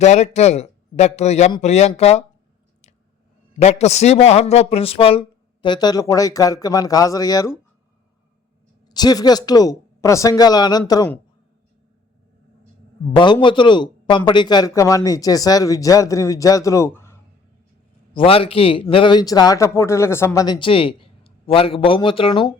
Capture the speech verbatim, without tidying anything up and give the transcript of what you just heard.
Director doctor M Priyanka, doctor C Mohan Rao principal తదితరులు కూడా ఈ కార్యక్రమానికి హాజరయ్యారు. చీఫ్ గెస్టులు ప్రసంగాల అనంతరం బహుమతులు పంపిణీ కార్యక్రమాన్ని చేశారు. విద్యార్థిని విద్యార్థులు వారికి నిర్వహించిన ఆట పోటీలకు సంబంధించి వారికి బహుమతులను.